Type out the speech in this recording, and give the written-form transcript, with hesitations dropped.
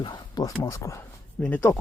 Пластмаску. Він і так.